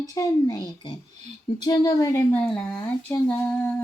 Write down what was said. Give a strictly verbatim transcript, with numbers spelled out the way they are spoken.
चन्नयकन चंग बडे मला चंगा.